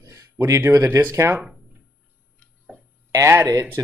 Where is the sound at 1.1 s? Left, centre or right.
Right.